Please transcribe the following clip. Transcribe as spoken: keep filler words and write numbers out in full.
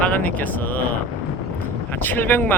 사장님께서 한 칠백만.